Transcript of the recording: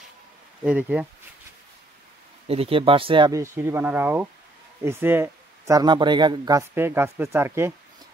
ये देखिए, ये देखिए, बांस से अभी सीढ़ी बना रहा हूँ। इसे चढ़ना पड़ेगा गाछ पे, गाछ पे चढ़ के।